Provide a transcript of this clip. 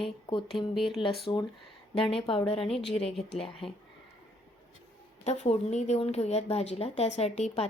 कोथिंबीर, लसूण, धणे पावडर आणि जिरे घेतले आहे. आता फोडणी देऊन घेऊयात भाजीला. त्यासाठी.